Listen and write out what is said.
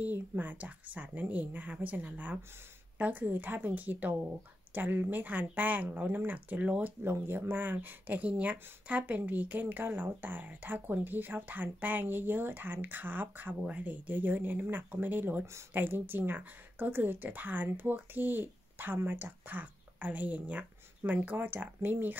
มาจากสัตว์นั่นเองนะคะ เพราะฉะนั้นแล้ว ก็คือถ้าเป็นคีโตจะไม่ทานแป้งแล้วน้ำหนักจะลดลงเยอะมาก แต่ทีเนี้ยถ้าเป็นวีแกนก็แล้วแต่ถ้าคนที่ชอบทานแป้งเยอะๆ ทาน carb คาร์โบไฮเดรตเยอะๆเนี่ยน้ำหนักก็ไม่ได้ลด แต่จริงๆอ่ะก็คือจะทานพวกที่ทำมาจากผักอะไรอย่างเงี้ย มันก็จะไม่มี